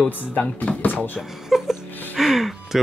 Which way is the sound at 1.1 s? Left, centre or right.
Centre.